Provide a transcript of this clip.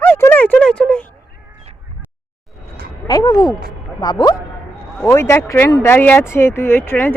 এই চলে আয়, চলে আয়, চলে আয়। এই বাবু, বাবু, ওই দেখ ট্রেন দাঁড়িয়ে আছে, তুই ওই ট্রেনে।